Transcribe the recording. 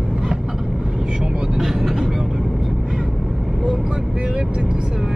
Puis chambre d'animaux, fleurs de lotte. Bon, quoi que béret, peut-être que ça va.